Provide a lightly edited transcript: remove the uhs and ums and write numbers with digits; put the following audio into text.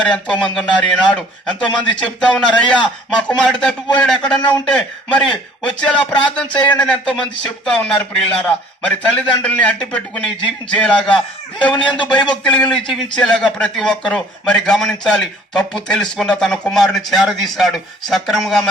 ఎంతో మంది ఉన్నారు. ఈనాడు ఎంతో మంది చెప్తా ఉన్నారు, అయ్యా మా కుమారుడు తప్పిపోయాడు, ఎక్కడన్నా ఉంటే మరి వచ్చేలా ప్రార్థన చేయండి అని ఎంతో మంది చెప్తా ఉన్నారు. ప్రియులారా, మరి తల్లిదండ్రుల్ని అడ్డు పెట్టుకుని జీవించేలాగా, దేవుని యందు భయభక్తులు జీవించేలాగా ప్రతి ఒక్కరూ మరి గమనించాలి. తప్పు తెలుసుకున్న తన కుమారుని చేరదీశాడు సక్రమంగా.